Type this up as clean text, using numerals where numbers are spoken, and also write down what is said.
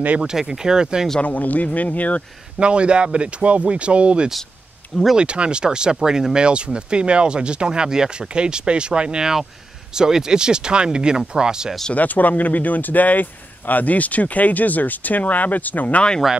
Neighbor taking care of things. I don't want to leave them in here. Not only that, but at 12 weeks old, it's really time to start separating the males from the females. I just don't have the extra cage space right now. So it's just time to get them processed. So that's what I'm going to be doing today. These two cages, there's 10 rabbits, no, 9 rabbits.